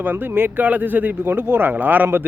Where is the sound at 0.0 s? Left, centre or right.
Right.